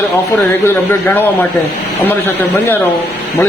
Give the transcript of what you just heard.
Offer regular update જાણવા માટે અમારી સાથે બન્યા રહો. મળી.